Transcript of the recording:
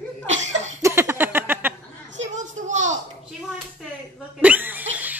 She wants to walk. She wants to look at the house.